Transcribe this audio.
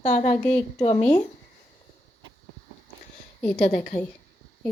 তার আগে একটু আমি এটা দেখাই।